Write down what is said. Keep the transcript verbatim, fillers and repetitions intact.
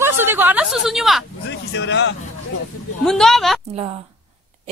सुदेको आना सुसुन्युमा मुन्दो। ल।